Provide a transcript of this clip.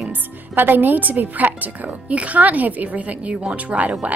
But they need to be practical. You can't have everything you want right away.